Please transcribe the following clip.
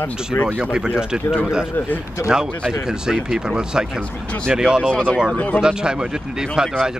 You know, young people just didn't do that. Now, as you can see, people will cycle nearly all over the world. At that time, I didn't leave Father.